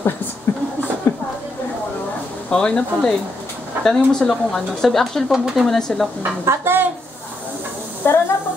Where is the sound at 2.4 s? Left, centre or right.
Centre.